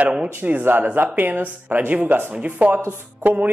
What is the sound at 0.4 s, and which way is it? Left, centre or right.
Speech, right.